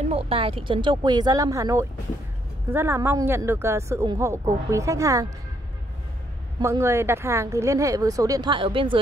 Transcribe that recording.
Mộ Tài, thị trấn Trâu Quỳ, Gia Lâm, Hà Nội. Rất là mong nhận được sự ủng hộ của quý khách hàng. Mọi người đặt hàng thì liên hệ với số điện thoại ở bên dưới.